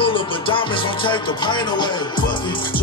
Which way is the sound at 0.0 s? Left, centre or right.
Centre.